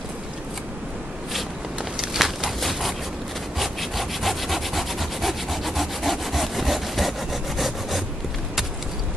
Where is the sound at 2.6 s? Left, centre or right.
Centre.